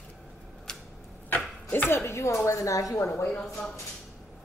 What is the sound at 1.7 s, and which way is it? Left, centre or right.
Speech, left.